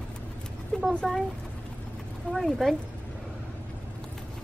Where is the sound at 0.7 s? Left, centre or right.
Centre.